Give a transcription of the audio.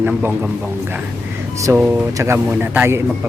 Ng bonggang-bongga. So, tiyaga muna. Tayo ay magpa